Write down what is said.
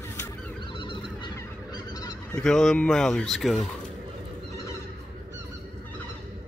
Look at all them mallards go.